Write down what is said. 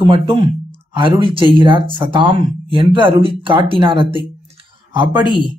மட்டும் அருளி செய்கிறார். சதாம் என்று அருளி காட்டினார் அத்தை. அப்படி.